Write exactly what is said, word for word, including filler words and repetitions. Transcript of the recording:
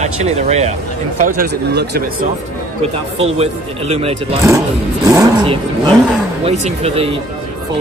Actually, the rear. In photos, it looks a bit soft. With that full width illuminated light, waiting for the full.